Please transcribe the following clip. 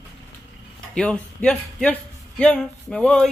Dios, Dios, Dios, Dios, me voy.